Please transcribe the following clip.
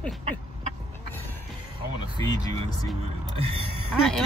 I want to feed you and see what it's like. I am.